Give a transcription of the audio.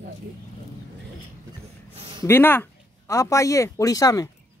बिना आप आइए उड़ीसा में।